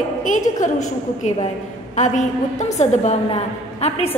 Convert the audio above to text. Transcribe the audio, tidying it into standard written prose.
એ જ ખરું સુખ કહેવાય. આવી ઉત્તમ સદભાવના આપણી.